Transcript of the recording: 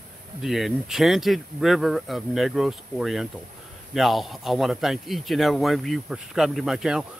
The Enchanted River of Negros Oriental. Now, I want to thank each and every one of you for subscribing to my channel.